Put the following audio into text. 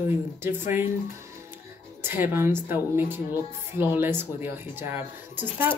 You different turbans that will make you look flawless with your hijab. To start